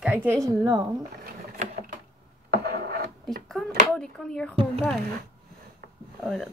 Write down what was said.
Kijk, deze lamp. Die kan hier gewoon bij. Oh, dat